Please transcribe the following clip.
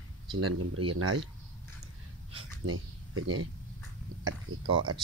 ចំណិនខ្ញុំរៀនហើយនេះឃើញទេឥដ្ឋគេកឥដ្ឋ។